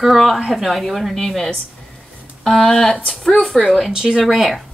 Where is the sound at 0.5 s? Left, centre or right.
Centre.